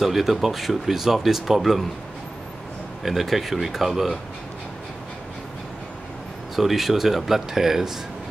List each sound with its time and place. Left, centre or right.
0.0 s speech: centre
3.0 s speech: centre
6.5 s speech: centre